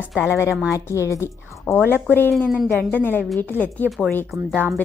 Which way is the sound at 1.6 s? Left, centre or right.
Left.